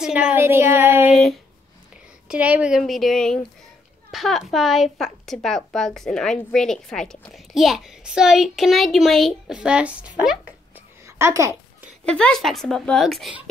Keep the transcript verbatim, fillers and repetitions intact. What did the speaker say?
Another video. Today we're going to be doing part five, fact about bugs, and I'm really excited. Yeah, so can I do my first fact? Yep. Okay, the first fact about bugs.